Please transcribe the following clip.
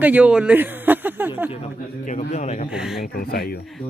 ก็โยนเลย เกี่ยวกับเรื่องอะไรครับผมยังสงสัยอยู่